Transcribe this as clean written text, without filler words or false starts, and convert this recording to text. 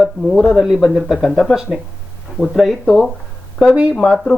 23ರಲ್ಲಿ ಬಂದಿರತಕ್ಕಂಥ ಪ್ರಶ್ನೆ. ಉತ್ತರ ಇತ್ತು, ಕವಿ ಮಾತೃ.